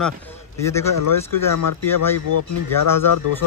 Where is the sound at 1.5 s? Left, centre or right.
Left.